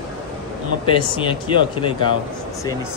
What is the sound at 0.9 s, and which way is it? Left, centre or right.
Speech, centre.